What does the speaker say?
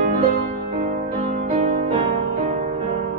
(no speech)